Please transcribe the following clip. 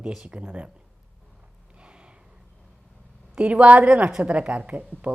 ഉദ്ദേശിക്കുന്നത്. തിരുവാതിര നക്ഷത്രക്കാർക്ക് ഇപ്പോൾ